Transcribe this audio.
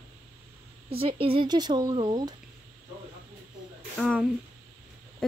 Is it just all gold?